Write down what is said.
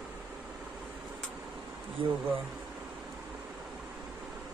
ये होगा।